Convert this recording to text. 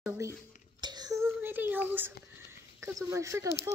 Delete two videos because of my freaking phone.